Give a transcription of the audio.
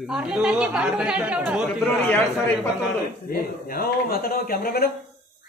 ಇದು ಫೆಬ್ರವರಿ 2021. ಯಾವ ಮಾತಾಡೋ ಕ್ಯಾಮ್ರಾಮನ್.